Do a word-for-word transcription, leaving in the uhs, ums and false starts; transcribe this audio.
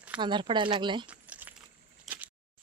अंधार पडायला लागलाय.